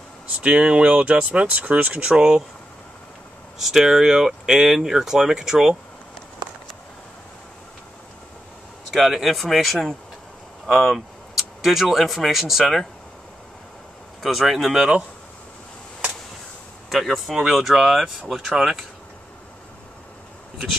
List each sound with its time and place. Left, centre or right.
0.4 s speech: right
2.1 s speech: centre
3.5 s speech: centre
8.9 s speech: centre
14.2 s speech: centre
16.9 s speech: centre